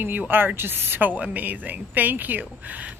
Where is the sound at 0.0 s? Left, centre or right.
Right.